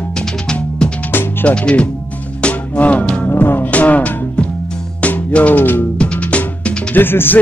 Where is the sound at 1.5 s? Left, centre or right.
Centre.